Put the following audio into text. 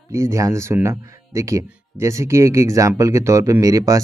Please ध्यान से सुनना। देखिए, जैसे कि एक एग्जांपल के तौर पे मेरे पास।